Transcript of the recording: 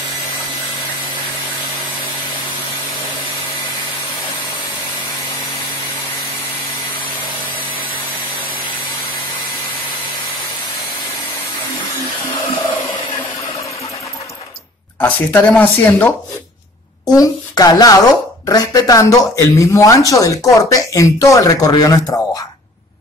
Así estaremos haciendo un calado respetando el mismo ancho del corte en todo el recorrido de nuestra hoja.